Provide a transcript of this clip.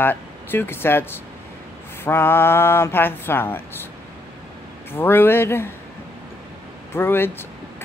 Got two cassettes from Path of Silence. Druid's.